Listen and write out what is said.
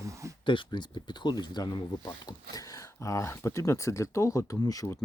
Теж, в принципі, підходить в даному випадку. А потрібно це для того, тому що от.